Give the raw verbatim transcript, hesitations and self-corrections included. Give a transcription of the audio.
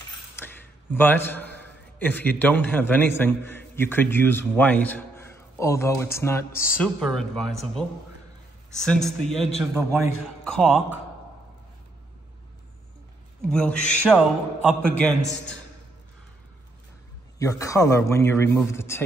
But if you don't have anything, you could use white, although it's not super advisable, since the edge of the white caulk will show up against your color when you remove the tape.